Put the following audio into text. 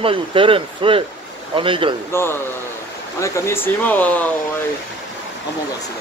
Imaju teren, sve, a ne igraju. Da. A nekad nisi imao, a mogao si da.